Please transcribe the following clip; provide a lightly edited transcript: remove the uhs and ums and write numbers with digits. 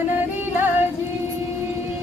दिलजी.